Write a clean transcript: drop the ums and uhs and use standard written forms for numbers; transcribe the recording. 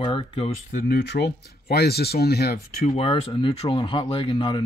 Wire goes to the neutral. Why does this only have two wires, a neutral and a hot leg, and not a